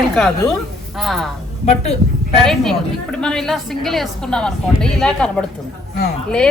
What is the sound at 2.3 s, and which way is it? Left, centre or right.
A woman's voice, centre.